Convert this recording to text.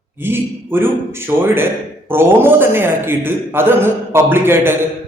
ഈ ഒരു ഷോയുടെ പ്രോമോ തന്നെ ആക്കിയിട്ട് അതങ്ങ് പബ്ലിക്കായിട്ട് അങ്ങ്